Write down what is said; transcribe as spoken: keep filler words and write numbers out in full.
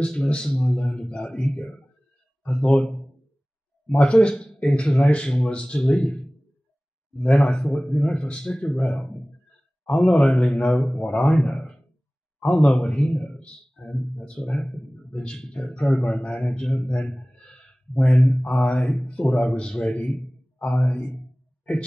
Lesson I learned about ego. I thought, my first inclination was to leave. And then I thought, you know, if I stick around, I'll not only know what I know, I'll know what he knows. And that's what happened. I eventually became program manager. And then when I thought I was ready, I pitched.